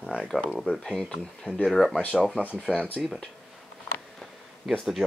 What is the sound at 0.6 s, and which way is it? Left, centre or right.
Speech, centre.